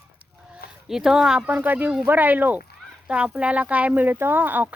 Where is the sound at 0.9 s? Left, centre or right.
Centre.